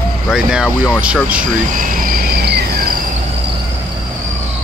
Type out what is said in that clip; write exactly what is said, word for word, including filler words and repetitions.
Right now we on Church Street.